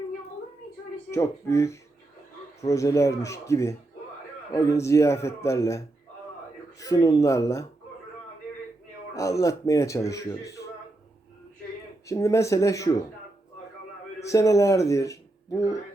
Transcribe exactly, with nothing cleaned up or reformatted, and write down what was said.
Çok büyük projelermiş gibi o gün ziyafetlerle, sunumlarla anlatmaya çalışıyoruz. Şimdi mesele şu. Senelerdir bu